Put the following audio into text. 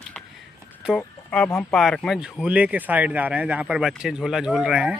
तो अब हम पार्क में झूले के साइड जा रहे हैं, जहाँ पर बच्चे झूला झूल रहे हैं।